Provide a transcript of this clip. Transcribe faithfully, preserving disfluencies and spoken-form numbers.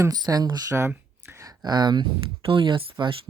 Sęk, że um, tu jest właśnie.